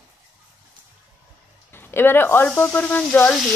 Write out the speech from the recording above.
এবারে অল্প পরিমাণ জল দিয়ে।